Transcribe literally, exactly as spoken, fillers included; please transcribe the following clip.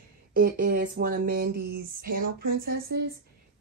It is one of Mandy's panel princesses.